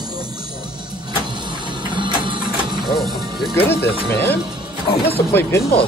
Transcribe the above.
Oh, you're good at this, man. You must have played pinball.